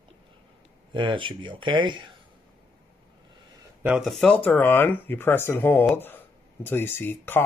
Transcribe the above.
And it should be okay. Now with the filter on, you press and hold until you see